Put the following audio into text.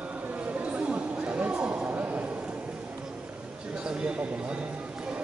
Salah itu salah. Susah dia apa bagaimana?